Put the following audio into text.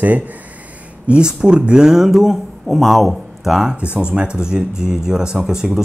E expurgando o mal, tá? Que são os métodos de oração que eu sigo do